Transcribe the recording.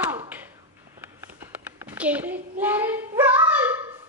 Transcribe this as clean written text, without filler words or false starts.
Out. Get it, let it roll.